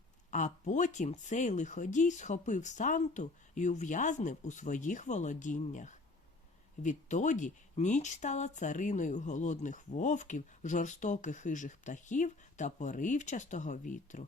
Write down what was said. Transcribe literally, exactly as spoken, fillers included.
А потім цей лиходій схопив Санту й ув'язнив у своїх володіннях. Відтоді ніч стала цариною голодних вовків, жорстоких хижих птахів та поривчастого вітру.